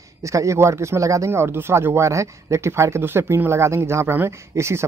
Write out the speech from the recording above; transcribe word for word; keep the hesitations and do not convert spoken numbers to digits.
इसका एक वायर इसमें लगा देंगे और दूसरा जो वायर है रेक्टिफायर के दूसरे पिन में लगा देंगे, जहाँ पे हमें एसी।